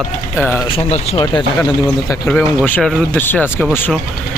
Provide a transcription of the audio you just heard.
সন্ধ্যা 6টায় ঢাকা নদীবন্দর ত্যাগ করবে এবং ঘোষেরহাটের উদ্দেশ্যে আজকে অবশ্য।